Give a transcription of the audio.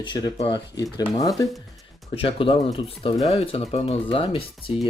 Черепах і тримати. Хоча куди вони тут вставляються, напевно, замість цієї.